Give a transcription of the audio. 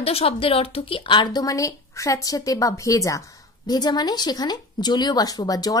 আর্দ্র শব্দের অর্থ কি? আর্দ্র মানে স্যাঁতস্যাঁতে বা ভেজা, ভেজা মানে সেখানে জলীয় বাষ্প বা জল।